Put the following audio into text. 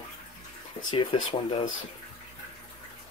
Let's see if this one does.